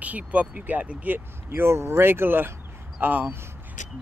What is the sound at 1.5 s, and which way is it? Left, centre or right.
Speech, right.